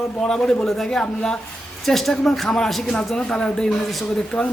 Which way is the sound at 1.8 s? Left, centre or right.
Centre.